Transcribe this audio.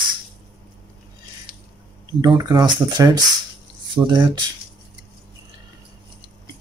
Don't cross the threads so that.